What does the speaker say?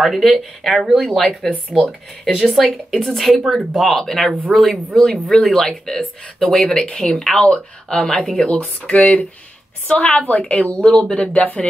It, and I really like this look. It's just like, it's a tapered bob, and I really, really, really like this. The way that it came out, I think it looks good. Still have like a little bit of definition.